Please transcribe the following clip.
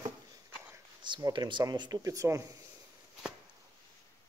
Смотрим саму ступицу.